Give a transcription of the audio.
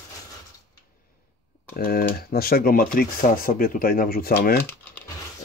Naszego Matrixa sobie tutaj nawrzucamy.